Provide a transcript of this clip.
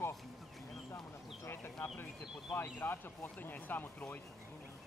Eno tamo na početak napravite po dva igrača, poslednja je samo trojica.